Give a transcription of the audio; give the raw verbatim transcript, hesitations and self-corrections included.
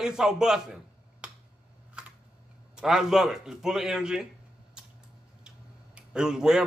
It's so busting. I love it. It's full of energy. It was well.